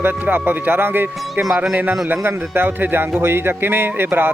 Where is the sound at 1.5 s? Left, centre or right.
Right.